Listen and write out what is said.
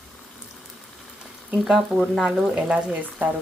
ఇంకా పూర్ణాలు ఎలా చేస్తారు?